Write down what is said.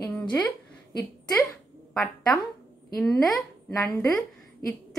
Inch, இட்டு பட்டம், இன்னு நண்டு, இத்து.